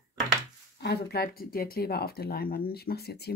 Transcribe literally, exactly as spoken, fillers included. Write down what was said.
Also bleibt der Kleber auf der Leinwand. Und ich mache es jetzt hier.